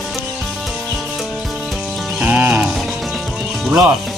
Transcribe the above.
บุญรอด